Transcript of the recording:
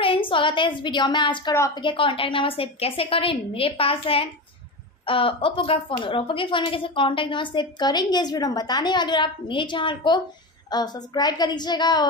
Friends, स्वागत है इस वीडियो में। आज का टॉपिक है contact number save कैसे करें। मेरे पास है ओप्पो का फ़ोन और ओप्पो के फ़ोन में कैसे contact number save करेंगे इस वीडियो में बताने वाले हूँ। आप मेरे चैनल को सब्सक्राइब कर लीजिएगा।